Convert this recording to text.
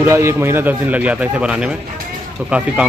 पूरा 1 महीना 10 दिन लग जाता है इसे बनाने में, तो काफ़ी काम।